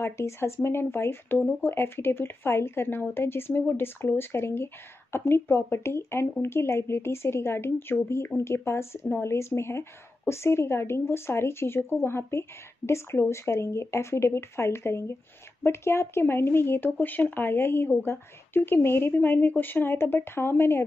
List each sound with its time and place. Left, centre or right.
0.0 s speech: left